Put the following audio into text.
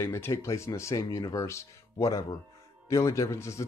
They take place in the same universe, whatever. The only difference is the